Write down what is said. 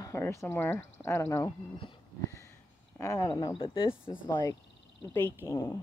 or somewhere. I don't know. But this is like baking.